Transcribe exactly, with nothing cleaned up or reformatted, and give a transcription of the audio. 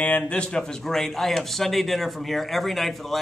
And this stuff is great. I have Sunday dinner from here every night for the last.